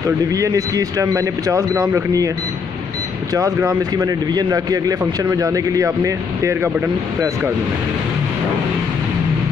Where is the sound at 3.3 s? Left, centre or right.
Right.